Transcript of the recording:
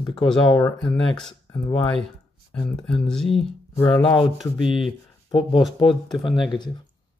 Because our nx and y and nz were allowed to be both positive and negative.